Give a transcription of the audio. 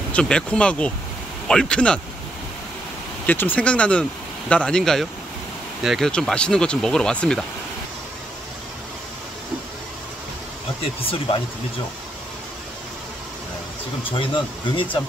좀 매콤하고 얼큰한 게 좀 생각나는 날 아닌가요? 네, 그래서 좀 맛있는 것 좀 먹으러 왔습니다. 밖에 빗소리 많이 들리죠? 네, 지금 저희는 능이짬.